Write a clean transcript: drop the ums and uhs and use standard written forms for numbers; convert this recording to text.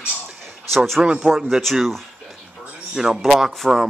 So it's real important that you block from